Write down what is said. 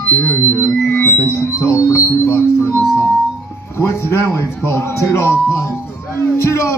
Beer here that they should sell for $2 for the song. Coincidentally, it's called $2 Pints. $2.